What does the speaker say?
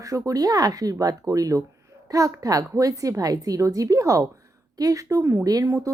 করিয়া আশীর্বাদ করিল, থাক থাক, হয়েছে ভাই, চিরজীবী হও। কেষ্ট মুড়ের মতো।